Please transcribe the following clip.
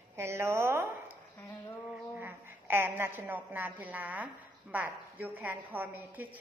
Hello. Hello. I'm Natchanok Nampila, but you can call me teacher.